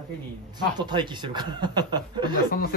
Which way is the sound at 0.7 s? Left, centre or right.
Centre.